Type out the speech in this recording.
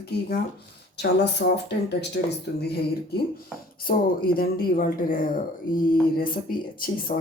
సిల్కీగా చాలా soft and texture ఇస్తుంది హెయిర్కి. సో ఇదండి ఇవాళ ఈ రెసిపీ.